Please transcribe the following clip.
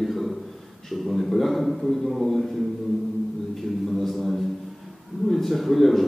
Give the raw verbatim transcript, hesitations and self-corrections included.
Щоб вони полякам повідомили, які, які мене знають. Ну і ця хвиля вже.